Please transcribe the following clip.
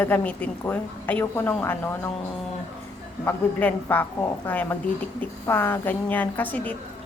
Gagamitin ko. Ayoko nung ano, nung magbe-blend pa ako o kaya magdidikdik pa, ganyan. Kasi.